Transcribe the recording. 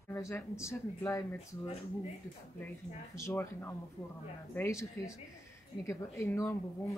We zijn ontzettend blij met hoe de verpleging en de verzorging allemaal voor hem bezig is. En ik heb er enorm bewondering.